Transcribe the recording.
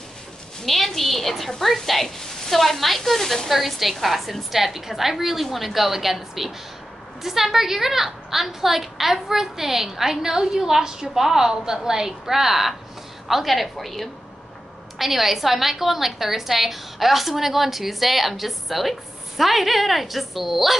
Mandy, it's her birthday. So I might go to the Thursday class instead because I really want to go again this week. December, you're gonna unplug everything. I know you lost your ball, but like, bruh, I'll get it for you. Anyway, so I might go on like Thursday. I also want to go on Tuesday. I'm just so excited. I just love